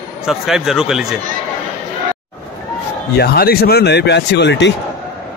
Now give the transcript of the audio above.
Subscribe जरूर कर लीजिए। यहाँ देख सकते हो नए प्याज की क्वालिटी।